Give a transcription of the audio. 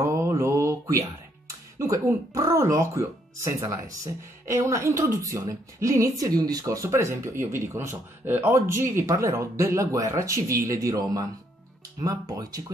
Proloquiare. Dunque, un proloquio senza la S è una introduzione, l'inizio di un discorso. Per esempio, io vi dico, non so, oggi vi parlerò della guerra civile di Roma, ma poi c'è